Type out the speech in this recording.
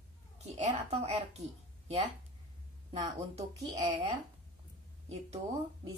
QR atau RQ ya. Nah, untuk QR itu